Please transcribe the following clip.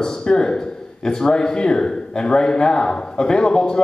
Spirit. It's right here and right now, available to